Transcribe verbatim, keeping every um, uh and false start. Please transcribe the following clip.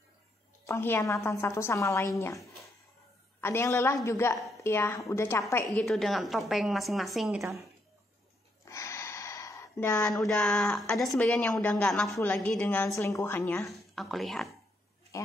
Pengkhianatan satu sama lainnya. Ada yang lelah juga ya, udah capek gitu dengan topeng masing-masing gitu. Dan udah ada sebagian yang udah nggak nafsu lagi dengan selingkuhannya, aku lihat. Ya.